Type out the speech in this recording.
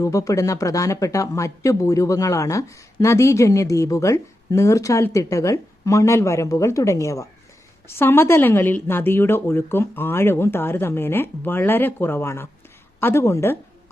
രൂപപ്പെടുന്ന പ്രധാനപ്പെട്ട മറ്റു ഭൂരൂപങ്ങളാണ് നദീജന്യ ദ്വീപുകൾ, നീർച്ചാൽ തിട്ടകൾ, മണൽ വരമ്പുകൾ തുടങ്ങിയവ. സമതലങ്ങളിൽ നദിയുടെ ഒഴുക്കും ആഴവും താരതമ്യേന വളരെ കുറവാണ്. അതുകൊണ്ട്